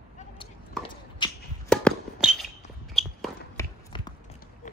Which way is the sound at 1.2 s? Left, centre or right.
Centre.